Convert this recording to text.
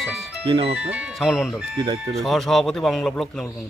কি নাম আপনার? শ্যামল মণ্ডল। কি দায়িত্ব রয়েছে? সহ সভাপতি, বাংলা ব্লক তৃণমূল কংগ্রেস।